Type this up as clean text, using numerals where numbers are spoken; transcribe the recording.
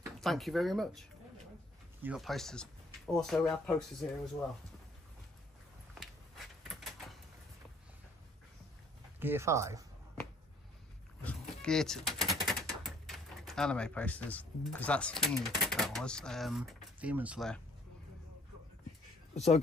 Thank you very much. You got posters. Also, we have posters here as well. Gear 5. Gear 2. Anime posters, because that's themed, that was Demon Slayer. So.